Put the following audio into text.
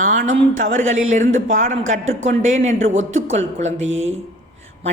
நானும் தவறுகளிலிருந்து பாடம் கற்றுக்கொண்டேன் என்று ஒத்துக்கொள் குழந்தையே.